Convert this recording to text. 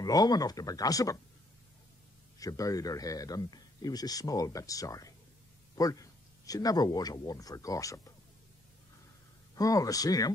Long enough to be gossiping. She bowed her head, and he was a small bit sorry, for she never was a one for gossip. All the same,